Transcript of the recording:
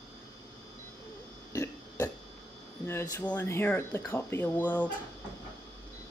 Nerds will inherit the copier world.